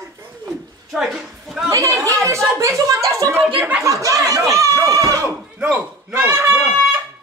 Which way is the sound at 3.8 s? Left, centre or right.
Right.